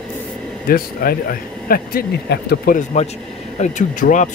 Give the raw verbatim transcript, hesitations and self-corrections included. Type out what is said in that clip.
This, I, I, I didn't even have to put as much, I had two drops.